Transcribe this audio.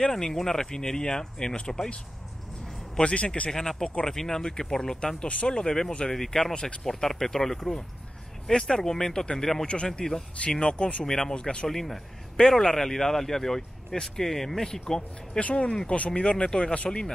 Ninguna refinería en nuestro país. Pues dicen que se gana poco refinando y que por lo tanto solo debemos de dedicarnos a exportar petróleo crudo. Este argumento tendría mucho sentido si no consumiéramos gasolina, pero la realidad al día de hoy es que México es un consumidor neto de gasolina.